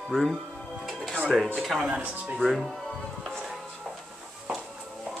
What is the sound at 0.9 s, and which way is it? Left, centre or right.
Music, centre.